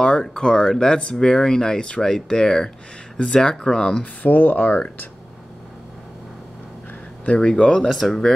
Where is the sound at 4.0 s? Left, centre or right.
Left.